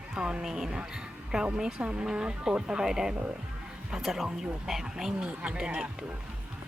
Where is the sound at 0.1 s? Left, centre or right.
Centre.